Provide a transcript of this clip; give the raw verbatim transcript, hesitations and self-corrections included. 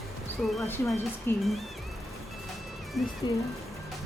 So अशी माझी skin दिसते.